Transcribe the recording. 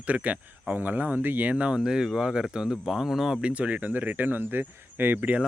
இருக்கேன். அவங்கெல்லாம் வந்து ஏன் தான் வந்து விவாகரத்து வந்து வாங்கணும் அப்படின்னு சொல்லிட்டு வந்து ரிட்டன் வந்து இப்படியெல்லாம்.